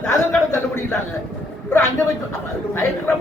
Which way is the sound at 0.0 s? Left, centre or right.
Left.